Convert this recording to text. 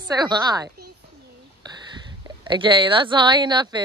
So high. Okay, that's high enough.